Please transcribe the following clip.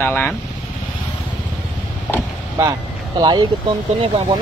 ឡានបាទតម្លៃគឺទុនទុននេះបងប្អូន។